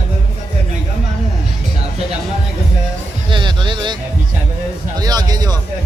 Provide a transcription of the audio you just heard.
เนี่ยตัวนี้ ตัวนี้เรากินอยู่